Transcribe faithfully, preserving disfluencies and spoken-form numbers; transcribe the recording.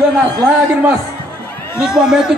Nas lágrimas, nos momentos.